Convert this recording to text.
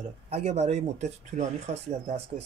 اگر برای مدت طولانی خواستید از دستگاه.